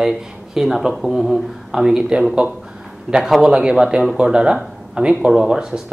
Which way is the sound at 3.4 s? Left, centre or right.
Centre.